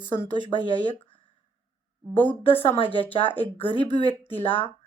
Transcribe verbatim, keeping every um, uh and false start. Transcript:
संतोष भैया एक बौद्ध समाजाच्या एक गरीब व्यक्तीला.